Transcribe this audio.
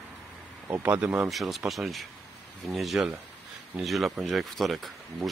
Opady mają się rozpocząć w niedzielę. Niedziela, poniedziałek, wtorek. Burza.